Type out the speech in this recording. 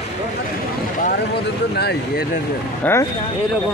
পাহাড়ের মধ্যে তো নাই। হ্যাঁ। এরকম।